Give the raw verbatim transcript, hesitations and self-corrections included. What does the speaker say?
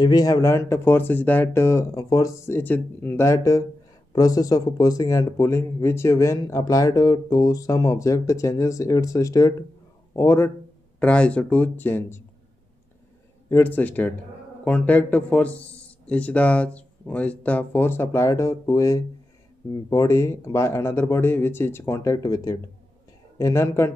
We have learned force is that uh, force is that uh, process of pushing and pulling which when applied to some object changes its state or tries to change its state. Contact force is the is the force applied to a body by another body which is contact with it. A non-contact